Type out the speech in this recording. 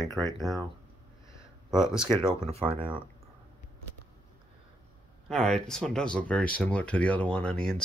Right now, but let's get it open to find out. Alright, this one does look very similar to the other one on the